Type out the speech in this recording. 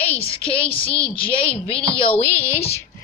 Today's KCJ video is